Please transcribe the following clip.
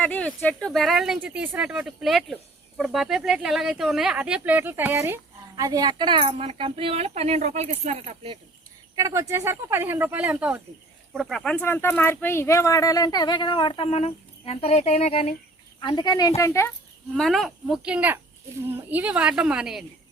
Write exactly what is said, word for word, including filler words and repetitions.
అది చెట్టు బెరాల నుంచి తీసినటువంటి ప్లేట్లు. ఇప్పుడు బఫే ప్లేట్లు ఎలాగైతే ఉన్నాయో అదే ప్లేట్లు తయారీ. అది అక్కడ మన కంపెనీ వాళ్ళు పన్నెండు రూపాయలకి ఇస్తున్నారట ఆ ప్లేట్. ఇక్కడికి వచ్చేసరికి పదిహేను రూపాయలు ఎంత అవుద్ది. ఇప్పుడు ప్రపంచం అంతా మారిపోయి ఇవే వాడాలంటే అవే కదా వాడతాం మనం, ఎంత రేట్ అయినా కానీ. అందుకని ఏంటంటే మనం ముఖ్యంగా ఇవి వాడడం మానేయండి.